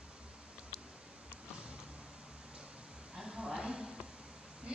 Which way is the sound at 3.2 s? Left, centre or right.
Centre.